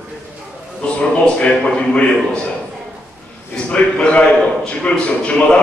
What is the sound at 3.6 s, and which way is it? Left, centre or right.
A man's voice, centre.